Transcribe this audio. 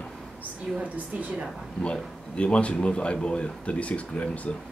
You have to stitch it up. Right. Once you remove the eyeball, yeah, 36 grams.